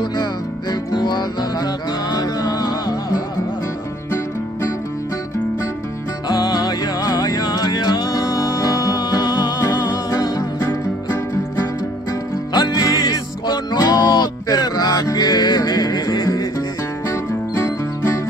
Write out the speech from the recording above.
De Guadalajara. Ay, ay, ay, ay. Jalisco, no te rajes.